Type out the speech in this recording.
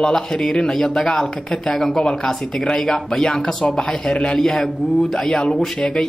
Lala xiriirinayo dagaalka ka taagan gobolkaasi Tigrayga. Bayaan ka soo baxay xeerlaaliyaha guud ayaa lagu sheegay.